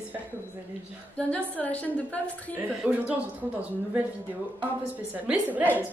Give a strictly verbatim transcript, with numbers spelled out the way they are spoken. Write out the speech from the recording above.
J'espère que vous allez bien. Bienvenue sur la chaîne de Pop Strip. Aujourd'hui on se retrouve dans une nouvelle vidéo un peu spéciale. Oui, c'est vrai, elle est